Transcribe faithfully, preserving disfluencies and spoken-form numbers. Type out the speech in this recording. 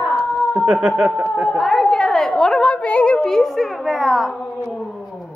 I don't get it. What am I being abusive about?